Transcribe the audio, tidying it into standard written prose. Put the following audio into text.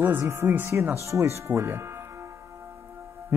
Influencia na sua escolha.